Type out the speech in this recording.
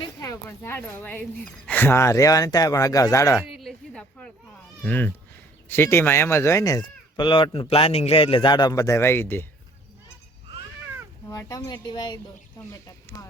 થાય પણ ઝાડવા વાવી દીધા. હા, રેવા નથી થાય પણ અગાઉ ઝાડવા. એટલે સીધા ફળ ખાવાના. સિટીમાં એમ જ હોય ને, પ્લોટનું પ્લાનિંગ લે એટલે ઝાડવા બધા વાવી દે. હવે ટમેટી વાવી દો, ટમેટા ખાવા.